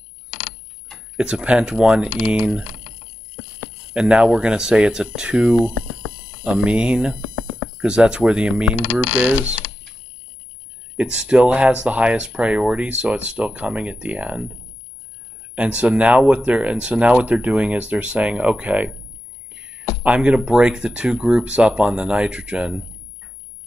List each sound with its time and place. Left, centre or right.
0.9 s tick-tock: centre
1.4 s speech: right
3.9 s speech: right
9.0 s mechanisms: left
11.0 s speech: centre
19.5 s a sound: right
20.2 s speech: centre